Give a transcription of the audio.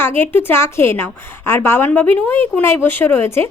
আগে একটু চা খেয়ে নাও। আর বাবান বাবিন ওই কোনায় বসে রয়েছে।